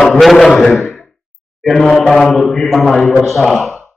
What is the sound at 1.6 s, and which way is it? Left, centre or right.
A man's voice, centre.